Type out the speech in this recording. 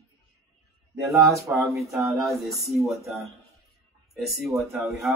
The last parameter, that's the seawater. The seawater, we have.